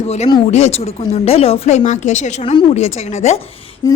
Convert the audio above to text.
ഇതുപോലെ മൂടി വെച്ച് കൊടുക്കുന്നുണ്ട്. ലോ ഫ്ലെയിം ആക്കിയ ശേഷമാണ് മൂടി വെച്ചേക്കണത്. ഇനി